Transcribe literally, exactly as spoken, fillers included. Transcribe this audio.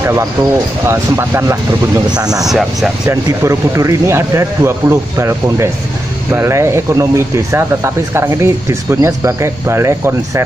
Ada waktu uh, sempatkanlah berkunjung ke sana. Siap, siap. Dan di Borobudur ini ada dua puluh Balkondes, Balai Ekonomi Desa, tetapi sekarang ini disebutnya sebagai Balai Konser.